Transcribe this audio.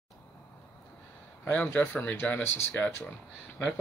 Hi, I'm Jeff from Regina, Saskatchewan, and I